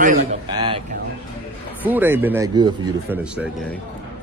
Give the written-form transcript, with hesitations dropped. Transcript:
Like a bad count. Food ain't been that good for you to finish that game.